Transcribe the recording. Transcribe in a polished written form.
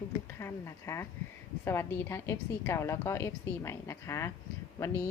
ทุกๆท่านนะคะ สวัสดีทั้ง FC เก่าแล้วก็ FC ใหม่นะคะ วันนี้